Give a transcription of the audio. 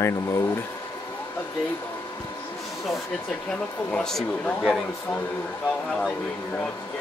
Mode. So it's a chemical. I want to see what we're getting for power here.